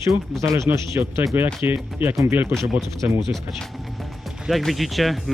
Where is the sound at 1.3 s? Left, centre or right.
Right.